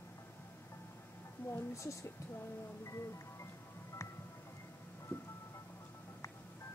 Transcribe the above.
Come on, let's just get 20, that'll be good.